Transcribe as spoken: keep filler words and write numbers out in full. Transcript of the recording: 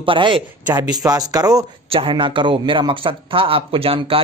ऊपर है, चाहे विश्वास करो चाहे ना करो। मेरा मकसद था आपको जानकारी।